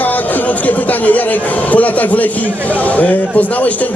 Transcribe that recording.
Krótkie pytanie, Jarek, po latach w Lechii poznałeś ten